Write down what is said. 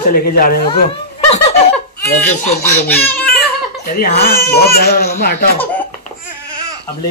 लेके जा रहे हैं को वैसे शेर की कमी है। कह रही हाँ बहुत ज्यादा मम्मा हटाओ। अब।